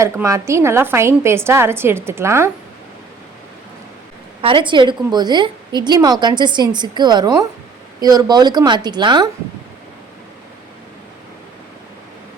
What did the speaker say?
மாற்றி நல்லா ஃபைன் பேஸ்ட்டாக அரைச்சி எடுத்துக்கலாம். அரைச்சி எடுக்கும்போது இட்லி மாவு கன்சிஸ்டன்சிக்கு வரும். இது ஒரு பவுலுக்கு மாற்றிக்கலாம்.